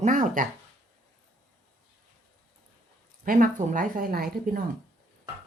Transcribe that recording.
นาวจ้ะ ไผมักส้มหลายใส่หลายเด้อพี่น้อง